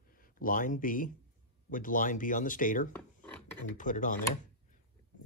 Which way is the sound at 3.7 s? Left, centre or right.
Left.